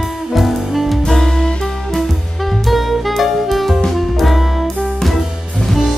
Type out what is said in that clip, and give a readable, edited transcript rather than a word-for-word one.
(no speech)